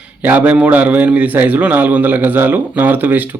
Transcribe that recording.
53 68 సైజులు, 400 గజాలు, north west.